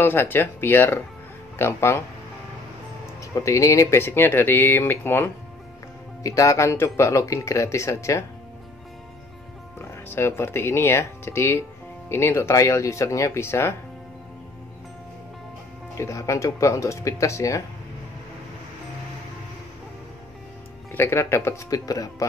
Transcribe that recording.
Saja biar gampang. Seperti ini basicnya dari Mikhmon. Kita akan coba login gratis saja. Nah, seperti ini ya. Jadi ini untuk trial usernya bisa. Kita akan coba untuk speed test ya. Kira-kira dapat speed berapa?